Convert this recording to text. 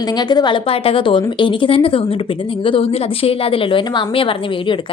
നിങ്ങൾക്കിത് വളുപ്പായിട്ടൊക്കെ തോന്നും, എനിക്ക് തന്നെ തോന്നുന്നുണ്ട്. പിന്നെ നിങ്ങൾക്ക് തോന്നുന്നില്ല അതിശയമില്ലാതില്ലല്ലോ. എന്റെ മമ്മിയെ പറഞ്ഞ് വീഡിയോ എടുക്കാൻ.